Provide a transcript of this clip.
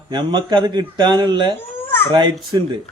ഞമ്മക്കത് കിട്ടാനുള്ള റൈറ്റ്സ് ഉണ്ട്.